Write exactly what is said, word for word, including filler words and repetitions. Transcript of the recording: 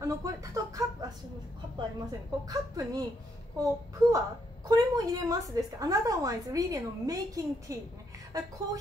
あのこれ、例えばカップ、あ、すみません、カップありません。こうカップにこう pour これも入れますですか。 Another one is really の making tea ね。コー。